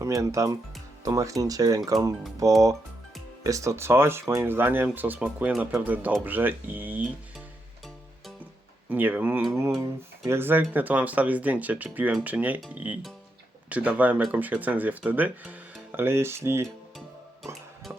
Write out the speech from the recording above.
Pamiętam to machnięcie ręką, bo jest to coś moim zdaniem, co smakuje naprawdę dobrze i nie wiem, jak zerknę, to mam wstawię zdjęcie, czy piłem, czy nie i czy dawałem jakąś recenzję wtedy, ale jeśli